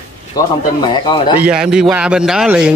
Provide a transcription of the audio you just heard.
Có thông tin mẹ con rồi đó. Bây giờ em đi qua bên đó liền.